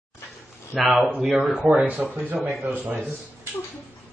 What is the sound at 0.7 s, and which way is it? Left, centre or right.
Speech, centre.